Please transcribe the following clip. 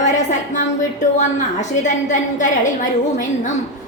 വരസത്മം വിട്ടുവന്ന ആശ്രിതൻ തൻ കരളിൽ മരുമെന്നും.